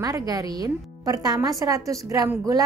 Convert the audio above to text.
margarin. Pertama 100 gram gula